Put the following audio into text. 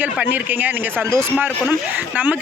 பண்ணியிருக்கீங்க. நீங்கள் சந்தோஷமாக இருக்கணும். நமக்கு.